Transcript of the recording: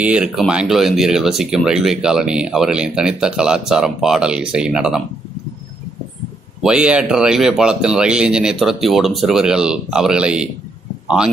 இருக்கும் ஆங்கிலோ இந்தியர்கள் வசிக்கும் ரயில்வே காலனி, அவர்களின் தனித்த கலாச்சாரம், பாடல், இசை, நடனம். வைகை ஆற்று ரயில்வே பாலத்தில் ரயில் இன்ஜினை துரத்தி ஓடும் சிறுவர்கள், அவர்களை.